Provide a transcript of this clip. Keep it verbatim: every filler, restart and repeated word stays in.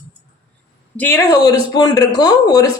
ஜீரகம் ஒரு ஸ்பூன் இருக்கும். ஒரு.